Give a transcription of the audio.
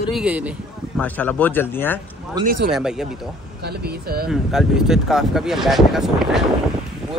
भी गए ने। माशाल्लाह बहुत जल्दी हैं। 19 हुए हैं भाई अभी तो। कल 20 है। कल 20 तो इत्तिकाफ का भी हम बैठने का सोच रहे हैं। वो।